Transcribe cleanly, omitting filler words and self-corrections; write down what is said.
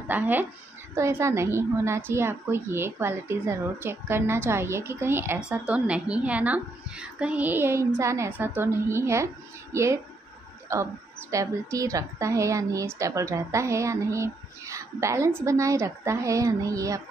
है। तो ऐसा नहीं होना चाहिए। आपको ये क्वालिटी ज़रूर चेक करना चाहिए कि कहीं ऐसा तो नहीं है ना, कहीं ये इंसान ऐसा तो नहीं है, ये स्टेबिलिटी रखता है या नहीं, स्टेबल रहता है या नहीं, बैलेंस बनाए रखता है या नहीं, ये आपको।